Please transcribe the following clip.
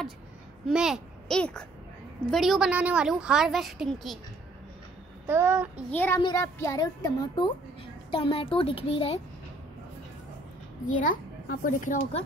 आज मैं एक वीडियो बनाने वाला हूँ हार्वेस्टिंग की। तो ये रहा मेरा प्यारे टमाटो दिख भी रहा है, ये रहा, आपको दिख रहा होगा।